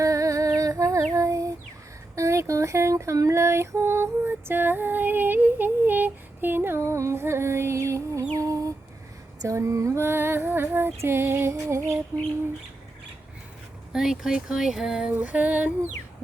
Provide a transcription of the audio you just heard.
ย อ้ายก็แฮ่งทำลายหัวใจ๋ตี้น้องหื้อ จ๋นว่าเจ็บ อ้ายค่อยๆ ห่างเหิน